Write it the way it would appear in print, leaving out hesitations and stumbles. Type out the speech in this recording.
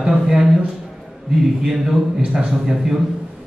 14 años dirigiendo esta asociación.